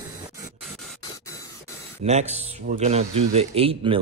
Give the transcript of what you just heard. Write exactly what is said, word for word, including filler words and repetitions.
Next, we're gonna do the eight millimeter.